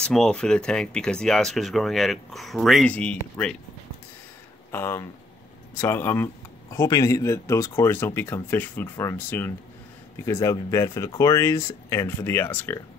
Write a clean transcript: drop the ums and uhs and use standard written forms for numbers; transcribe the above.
Small for the tank because the Oscar is growing at a crazy rate. So I'm hoping that those Corys don't become fish food for him soon, because that would be bad for the Corys and for the Oscar.